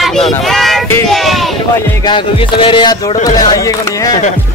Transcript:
भाई ये कहा क्योंकि सवेरे यार जोड़ पर आइए को नहीं है।